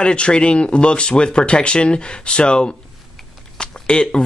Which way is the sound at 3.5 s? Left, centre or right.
Left.